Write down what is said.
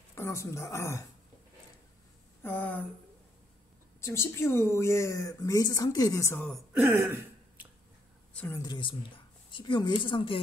반갑습니다. 지금 CPU의 maze 상태에 대해서 설명드리겠습니다. CPU maze 상태.